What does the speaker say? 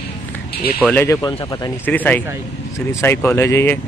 ये कॉलेज है कौन सा पता नहीं, श्री साई कॉलेज है ये।